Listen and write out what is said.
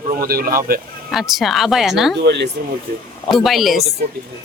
মধ্যে এগুলো হবে। আচ্ছা, আবায়া না? দুবাই লেসের মধ্যে। Dubai lace. কোটি, হ্যাঁ।